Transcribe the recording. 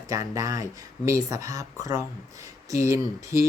การได้ มีสภาพคล่อง กินเที่